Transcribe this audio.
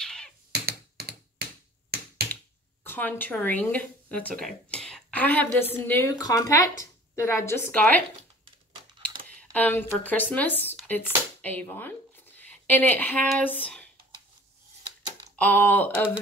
Contouring. That's okay. I have this new compact that I just got for Christmas. It's Avon. And it has all of